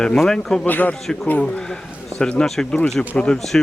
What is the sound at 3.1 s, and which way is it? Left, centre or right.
Speech, centre.